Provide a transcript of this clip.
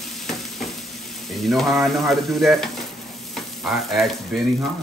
And you know how I know how to do that? I asked Benihana.